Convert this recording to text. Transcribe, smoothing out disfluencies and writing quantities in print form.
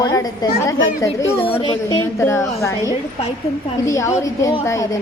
ಓಡಾಡುತ್ತೆ ಅಂತ ಹೇಳ್ತಾ ಇದ್ರು. ಇದು ನೋಡ್ಬೋದು, ಇನ್ನೊಂಥರ ಪ್ರಾಣಿ. ಇದು ಯಾವ ರೀತಿ ಅಂತ ಇದೆ.